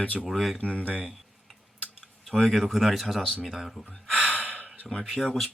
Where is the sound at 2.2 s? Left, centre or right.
Centre.